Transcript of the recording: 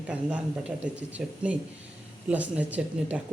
कांदा आणि बटाट्याची चटणी, लसणाची चटणी टाकून.